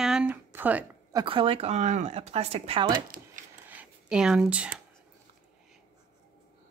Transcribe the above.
Put acrylic on a plastic palette and